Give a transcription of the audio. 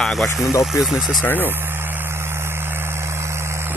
Água, acho que não dá o peso necessário, não.